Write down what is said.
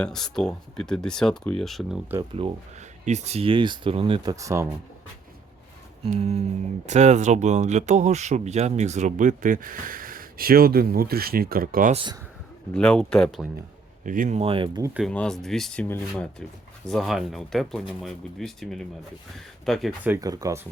100, 50 я ще не утеплював. І з цієї сторони так само. Це зроблено для того, щоб я міг зробити ще один внутрішній каркас для утеплення. Він має бути у нас 200 мм. Загальне утеплення має бути 200 мм. Так як цей каркас у